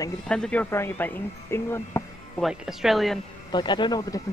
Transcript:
It depends if you're referring it by England or like Australian. But like I don't know what the difference.